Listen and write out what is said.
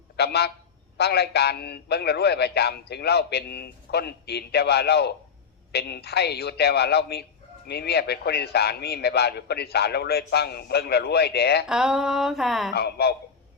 ก็มักฟังรายการเบิ่งแล้วรวยประจำ ถึงลาวเป็นคนจีน แต่ว่าลาวเป็นไทยอยู่ แต่ว่าลาวมีเมียเป็นคนอีสาน มีแม่บ้านเป็นคนอีสาน ลาวเลยฟังเบิ่งแล้วรวยเด้ อ๋อ ค่ะ เอา เว้า